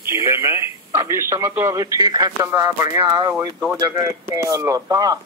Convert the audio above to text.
जिले में? अभी इस समय तो अभी ठीक है, चल रहा है, बढ़िया है। वही दो जगह, एक लोहता।